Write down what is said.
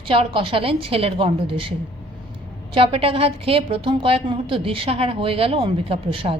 চড় কষালেন ছেলের গণ্ডদেশে। চপেটাঘাত খেয়ে প্রথম কয়েক মুহূর্ত দিশাহারা হয়ে গেল অম্বিকা প্রসাদ।